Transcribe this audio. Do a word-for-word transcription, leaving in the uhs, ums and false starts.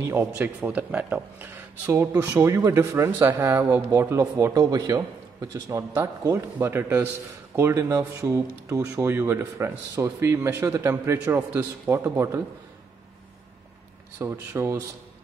Object for that matter. So to show you a difference, I have a bottle of water over here, which is not that cold, but it is cold enough to, to show you a difference. So if we measure the temperature of this water bottle, so it shows